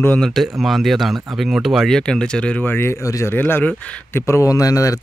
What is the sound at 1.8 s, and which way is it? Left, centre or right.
Speech, centre.